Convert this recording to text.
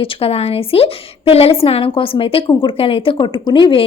కదా అనేసి పిల్లల స్నానం కోసం అయితే కుంకుడుకాయలు అయితే కొట్టుకుని.